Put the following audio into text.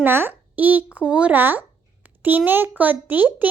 ఈ కూర తినే కొద్దీ.